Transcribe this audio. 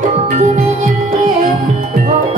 Dene nyendhem.